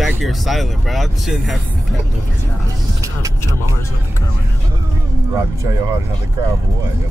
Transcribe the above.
Back here silent, bro. I shouldn't have to be kept over here. I'm trying my hardest not to cry right now. Rob, you try your hardest not to cry for what?